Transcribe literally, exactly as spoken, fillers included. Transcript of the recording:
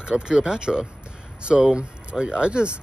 of Cleopatra. So like I just.